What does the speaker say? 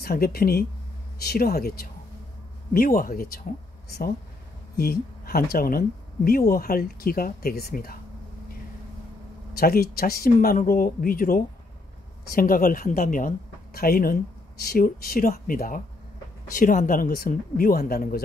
상대편이 싫어하겠죠. 미워하겠죠. 그래서 이 한자어는 미워할 기가 되겠습니다. 자기 자신만으로 위주로 생각을 한다면 타인은 싫어합니다. 싫어한다는 것은 미워한다는 거죠.